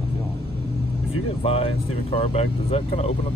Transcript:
If you get Vi and Stephen Carr back, does that kind of open up